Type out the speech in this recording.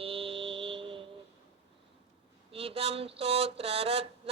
इदं स्तोत्ररत्न।